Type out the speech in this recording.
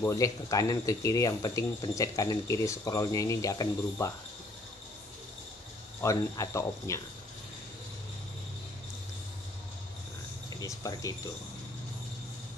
Boleh ke kanan ke kiri, yang penting pencet kanan kiri scrollnya ini dia akan berubah on atau off-nya. Nah, jadi seperti itu.